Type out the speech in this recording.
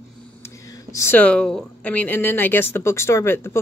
So, I mean, and then I guess the bookstore, but the